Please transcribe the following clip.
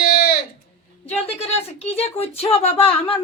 জলদি করে আসো। কি যে করছো বাবা আমার।